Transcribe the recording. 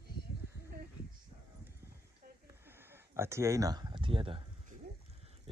Atiena.